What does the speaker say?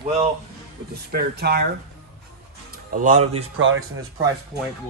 Well, with the spare tire. A lot of these products in this price point will